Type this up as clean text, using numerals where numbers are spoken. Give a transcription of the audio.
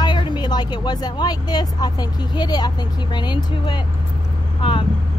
And be like, it wasn't like this. I think he hit it. I think he ran into it.